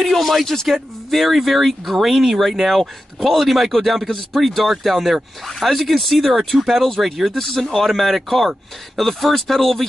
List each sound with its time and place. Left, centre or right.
0.0 s a man's voice: centre
7.3 s a man's voice: centre